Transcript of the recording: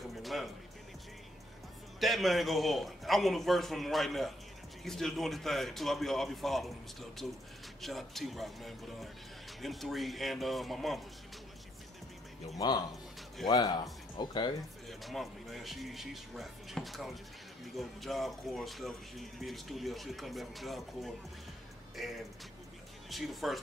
From Atlanta. That man go hard. I want a verse from him right now. He's still doing his thing too. I be following him and stuff too. Shout out to T-Rock, man. But them three and my mama. Your mom. Yeah. Wow. Okay. Yeah, my mama, man. She's rapping. She was coming. We go to Job Corps and stuff. She'd be in the studio. She'd come back from Job Corps, and she the first.